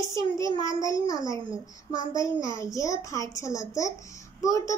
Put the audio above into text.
Şimdi mandalinayı parçaladık. Burada